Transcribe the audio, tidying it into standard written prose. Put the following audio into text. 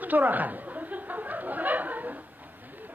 Toroxal.